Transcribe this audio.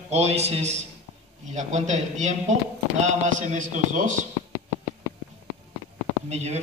Códices y La cuenta del tiempo. Nada más en estos dos me llevé.